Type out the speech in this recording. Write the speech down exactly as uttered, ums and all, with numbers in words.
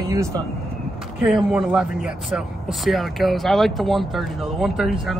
Used the K M one eleven yet, so we'll see how it goes. I like the one thirty though. The one thirty's got